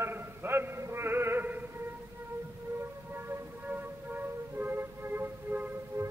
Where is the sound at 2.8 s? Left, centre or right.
Right.